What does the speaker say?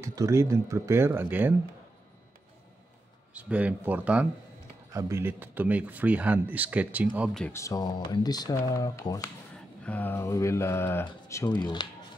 To read and prepare again is very important. Ability to make freehand sketching objects. So in this course, we will show you.